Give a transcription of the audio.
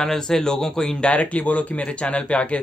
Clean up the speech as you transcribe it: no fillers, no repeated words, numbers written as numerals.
Channel से लोगों को इनडायरेक्टली बोलो कि मेरे चैनल पे आके।